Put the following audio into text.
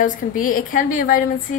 Can be. It can be a vitamin C.